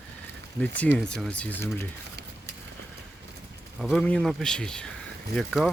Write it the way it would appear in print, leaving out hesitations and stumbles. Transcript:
Не ціняться на цій землі. А ви мені напишіть, яка